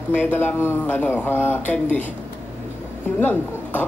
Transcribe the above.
May dalang candy. Yun lang.